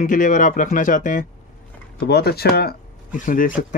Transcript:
के लिए अगर आप रखना चाहते हैं तो बहुत अच्छा इसमें देख सकते हैं।